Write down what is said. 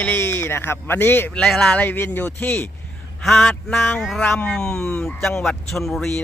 ลี่นะครับ วันนี้ไลลาไลวินอยู่ที่ หาดนางรำจังหวัดชลบุรี